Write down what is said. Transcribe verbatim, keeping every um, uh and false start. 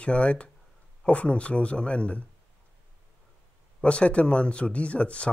Sicherheit hoffnungslos am Ende. Was hätte man zu dieser Zeit